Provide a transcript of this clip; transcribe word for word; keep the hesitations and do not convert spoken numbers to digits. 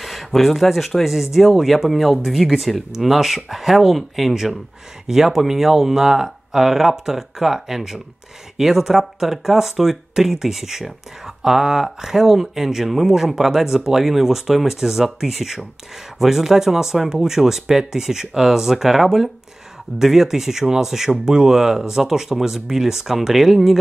В результате, что я здесь сделал, я поменял двигатель, наш Halon Engine, я поменял на Raptor K Engine. И этот Raptor K стоит три тысячи, а Halon Engine мы можем продать за половину его стоимости за тысячу. В результате у нас с вами получилось пять тысяч за корабль, две тысячи у нас еще было за то, что мы сбили Скандрель.